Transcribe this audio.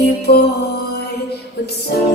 Boy would soon.